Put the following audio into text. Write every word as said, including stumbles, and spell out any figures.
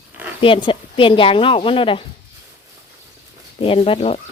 เปลี่ยนเปลี่ยนยางนอกมันเลยเปลี่ยนเบิดรถ